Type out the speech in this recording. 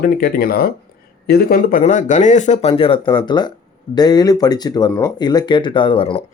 அப்படின்னு கேட்டிங்கன்னா, இதுக்கு வந்து பார்த்திங்கன்னா கணேச பஞ்சரத்னத்தில் டெய்லி படிச்சுட்டு வரணும், இல்லை கேட்டுட்டாவது வரணும்.